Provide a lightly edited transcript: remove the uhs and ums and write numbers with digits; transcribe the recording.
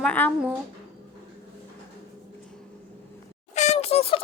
আমার আম্মু।